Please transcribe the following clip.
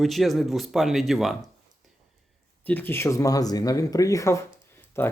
Величезний двоспальний диван. Тільки що з магазина він приїхав. Так.